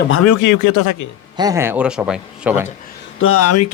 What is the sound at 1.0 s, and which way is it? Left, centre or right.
Speech, left.